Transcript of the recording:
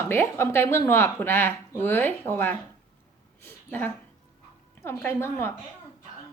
เด้อ่อมไก่เมืองนอกคุณอาเว้ยเขาว่า นะคะ อ่อมไก่เมืองนอก